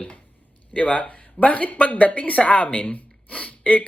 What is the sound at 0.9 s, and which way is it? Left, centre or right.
Speech, left.